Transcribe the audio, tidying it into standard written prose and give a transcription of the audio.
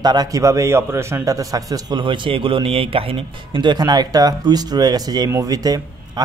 তারা কিভাবে এই অপারেশনটাতে সাকসেসফুল হয়েছে, এগুলো নিয়েই কাহিনী। কিন্তু এখানে আরেকটা টুইস্ট রয়ে গেছে যে এই মুভিতে।